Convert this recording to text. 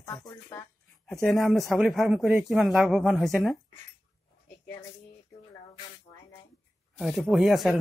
পাকুল পাক। আচ্ছা, এনে আপুনি ছাগলী ফাৰ্ম কৰি কিমান লাভৱান হৈছে নে? এতিয়ালৈকেতো লাভৱান হোৱাই নাই। এইটো পুহি আছে আৰু।